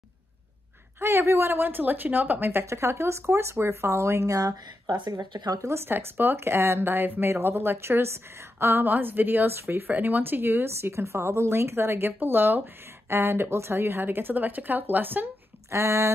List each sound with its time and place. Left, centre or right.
0.9 s speech: right
1.6 s a woman's voice: right
2.6 s speech: right
5.9 s speech: right
8.8 s a woman's voice: right
9.5 s speech: right
9.8 s a woman's voice: right
10.7 s speech: right
12.2 s a woman's voice: right
13.1 s speech: right
15.7 s speech: right